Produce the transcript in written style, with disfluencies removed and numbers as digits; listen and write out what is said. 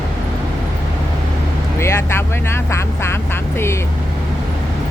เวียจำไว้นะ3334